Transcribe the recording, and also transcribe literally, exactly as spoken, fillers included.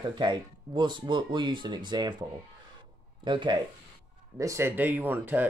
Okay, we'll, we'll, we'll use an example. Okay, they said, do you want to touch?